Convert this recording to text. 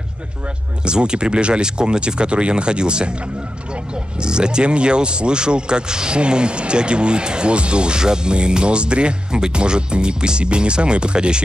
Звуки приближались к комнате, в которой я находился. Затем я услышал, как шумом втягивают воздух жадные ноздри. Быть может, не по себе не самые подходящие.